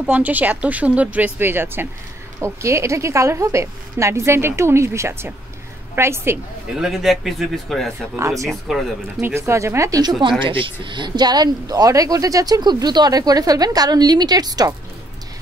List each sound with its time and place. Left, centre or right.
0.0 s speech: right
2.4 s a woman's voice: right
6.7 s a man's voice: centre
8.2 s speech: right
8.5 s a man's voice: centre
9.2 s speech: right
11.0 s speech: right